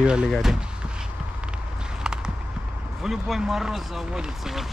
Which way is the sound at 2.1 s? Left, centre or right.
Right.